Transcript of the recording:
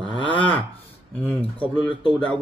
ခီဖျိလၢတိဒါ